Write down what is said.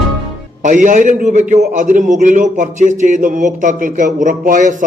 5000 രൂപയ്ക്കോ അതിനു മുകളിലോ പർച്ചേസ് ചെയ്യുന്ന ഉപഭോക്താക്കൾക്ക് ഉറപ്പായ.